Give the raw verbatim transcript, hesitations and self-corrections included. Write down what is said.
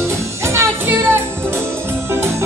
Come on, Scooter.